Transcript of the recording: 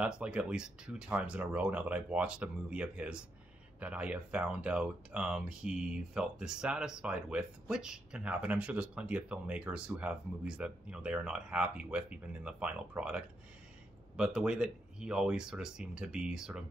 That's like at least two times in a row now that I've watched a movie of his that I have found out he felt dissatisfied with, which can happen. I'm sure there's plenty of filmmakers who have movies that, you know, they are not happy with, even in the final product. But the way that he always sort of seemed to be sort of